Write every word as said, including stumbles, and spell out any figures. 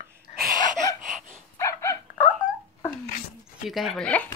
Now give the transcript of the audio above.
뷰가 해볼래?